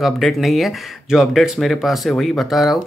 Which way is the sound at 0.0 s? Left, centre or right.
Centre.